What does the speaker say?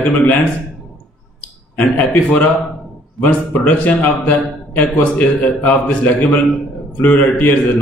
Lacrimal glands and epiphora. Once production of the aqueous of this lacrimal fluid or tears is